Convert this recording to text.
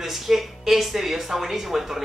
Es que este video está buenísimo, el torneo.